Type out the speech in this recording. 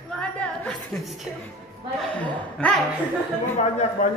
Nggak ada. Skip. Banyak. Banyak.